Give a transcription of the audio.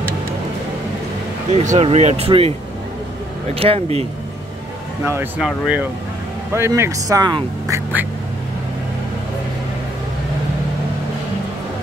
It's a real tree. It can be. No, it's not real. But it makes sound.